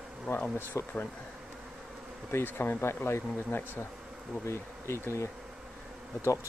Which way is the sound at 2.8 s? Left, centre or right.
Left.